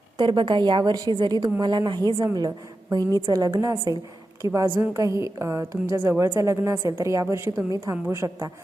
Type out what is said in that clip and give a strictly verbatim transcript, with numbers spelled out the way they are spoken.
तर बघा, यावर्षी जरी तुम्हाला नाही जमलं, बहिणीचं लग्न असेल किंवा अजून काही तुमच्या जवळचं लग्न असेल, तर यावर्षी तुम्ही थांबवू शकता.